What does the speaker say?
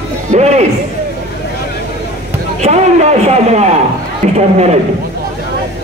शानदार शॉट लगाया।